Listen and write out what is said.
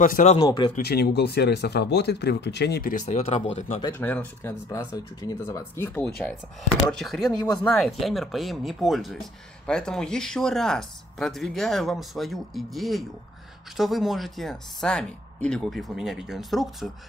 Все равно при отключении Google сервисов работает, при выключении перестает работать. Но опять же, наверное, все-таки надо сбрасывать чуть ли не до заводских, получается. Короче, хрен его знает, я MirPay не пользуюсь. Поэтому еще раз продвигаю вам свою идею, что вы можете сами, или купив у меня видеоинструкцию,